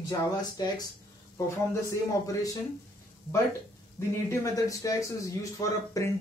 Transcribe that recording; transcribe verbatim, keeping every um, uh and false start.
Java stacks perform the same operation, but the native method stacks is used for a print.